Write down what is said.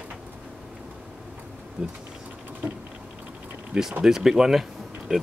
This big one, eh? The